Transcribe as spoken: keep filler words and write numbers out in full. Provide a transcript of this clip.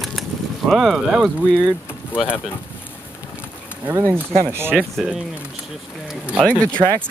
Whoa, that was weird. What happened? Everything's just kind of shifted. And shifting. I think the track's